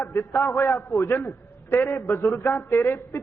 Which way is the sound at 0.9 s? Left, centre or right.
Left.